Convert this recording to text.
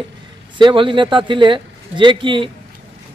ସେଭଳି ନେତା ଥିଲେ ଯିଏକି।